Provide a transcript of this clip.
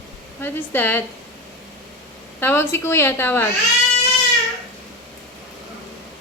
What is that? Tawag si Kuya, tawag.